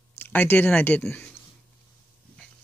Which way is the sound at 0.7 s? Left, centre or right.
Left.